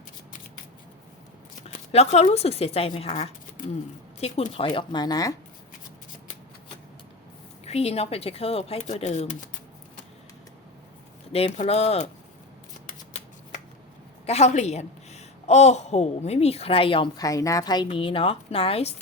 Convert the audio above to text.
แล้วเขารู้สึกเสียใจไหมคะที่คุณถอยออกมานะ Queen of Pentacles ไพ่ตัวเดิม The Emperor เก้าเหรียญ โอ้โห ไม่มีใครยอมใครนะไพ่นี้เนาะ Nice.